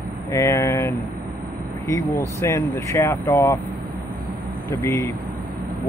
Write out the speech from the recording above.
And he will send the shaft off to be